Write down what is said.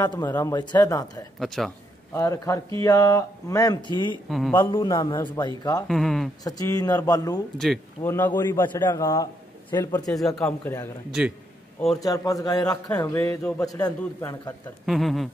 दांत में राम भाई 6 दांत है। अच्छा। और खरकिया मैम थी, बालू नाम है उस भाई का, सचिन और बालू जी। वो नागौरी बछड़ा का सेल परचेज का काम कराया करें जी। और 4-5 गाय रखे हैं वे जो बछड़ा दूध पियाण खातर।